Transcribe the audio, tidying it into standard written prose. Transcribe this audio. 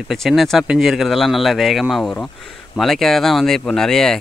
இப்போ சின்னசாக பிஞ்சு இருக்கிறதெல்லாம் நல்லா வேகமாக வரும். மழைக்காக தான் வந்து இப்போ நிறைய.